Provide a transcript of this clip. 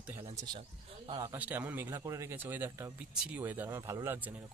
হেলাঞ্চের শাক। আর আকাশটা এমন মেঘলা করে রেখেছে, ওয়েদারটা বিচ্ছিরি ওয়েদার, আমার ভালো লাগছে না এরকম।